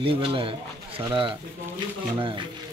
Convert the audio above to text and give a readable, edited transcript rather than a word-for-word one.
ବେଲେ ସାରା ମାନେ।